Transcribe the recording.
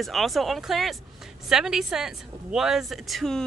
Is also on clearance. 70 cents, was